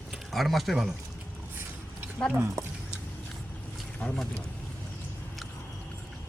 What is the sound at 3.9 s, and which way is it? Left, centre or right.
Boat, left.